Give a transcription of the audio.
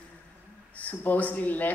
Supposedly